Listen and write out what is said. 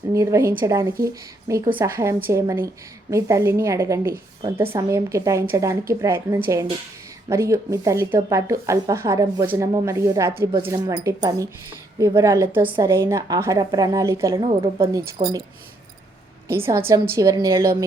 నిర్వహించడానికి మీకు సహాయం చేయమని మీ తల్లిని అడగండి. కొంత సమయం కేటాయించడానికి ప్రయత్నం చేయండి మరియు మీ తల్లితో పాటు అల్పాహారం, భోజనము మరియు రాత్రి భోజనం వంటి పని వివరాలతో సరైన ఆహార ప్రణాళికలను రూపొందించుకోండి. ఈ సంవత్సరం చివరి నెలలో.